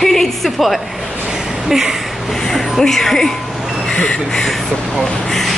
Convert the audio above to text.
Who needs support? We do. Support.